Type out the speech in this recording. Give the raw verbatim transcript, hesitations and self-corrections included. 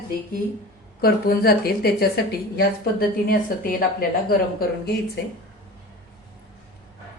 की करपून जातील, त्याच्यासाठी ह्याच पद्धतीने असं तेल आपल्याला गरम करून घ्यायचंय.